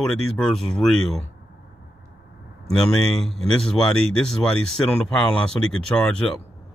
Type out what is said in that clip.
That these birds was real. You know what I mean? And this is why they sit on the power line so they could charge up.